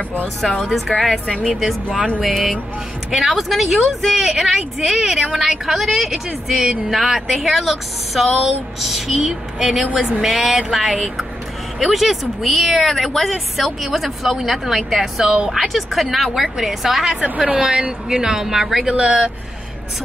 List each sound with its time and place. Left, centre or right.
0.7 s a woman's voice: centre
2.0 s speech: right
2.2 s a woman's voice: centre
11.8 s a woman's voice: centre
15.2 s speech: right
15.5 s a woman's voice: centre
17.2 s a woman's voice: right; by 18.9 s centre
18.9 s speech: right